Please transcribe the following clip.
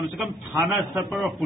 कम से कम थाना स्तर पर और।